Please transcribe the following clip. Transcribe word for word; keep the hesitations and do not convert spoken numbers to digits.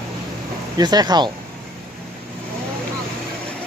อยู่ใส่เข่า